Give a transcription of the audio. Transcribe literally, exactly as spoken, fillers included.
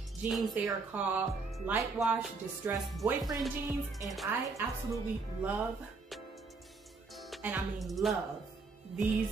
Jeans. They are called Light Wash Distressed Boyfriend Jeans, and I absolutely love, and I mean love, these.